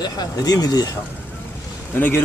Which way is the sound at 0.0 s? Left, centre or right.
Left.